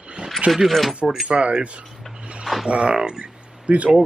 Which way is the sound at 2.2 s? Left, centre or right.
Right.